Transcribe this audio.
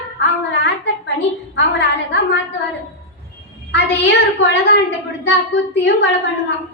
அவங்கள hair cut பண்ணி அவங்கள அழகா மாத்துவாரு. அதையே ஒரு கொலைகாரன்ட்ட கொடுத்தா குத்தியும் கொலை பண்ணுவான்.